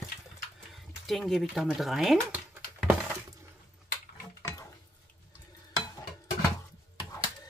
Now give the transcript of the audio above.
Den gebe ich damit rein.